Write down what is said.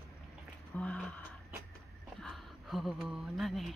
와, 훤하네.